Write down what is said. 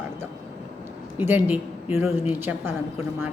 కాపాడదాం. ఇదండి ఈరోజు నేను చెప్పాలనుకున్న మాట.